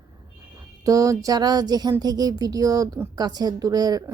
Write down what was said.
তো যারা যেখান থেকে ভিডিও কাছের দূরের।